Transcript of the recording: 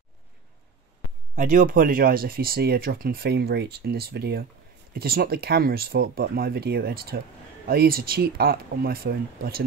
I do apologise if you see a drop in frame rate in this video. It is not the camera's fault but my video editor. I use a cheap app on my phone, but in